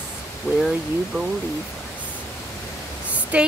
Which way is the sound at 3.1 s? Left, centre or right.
Centre.